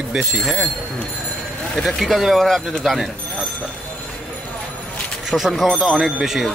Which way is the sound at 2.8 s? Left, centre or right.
Centre.